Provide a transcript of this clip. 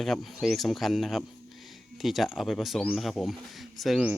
นะครับพระเอกสำคัญนะครับ ที่จะเอาไปผสมนะครับผมซึ่ง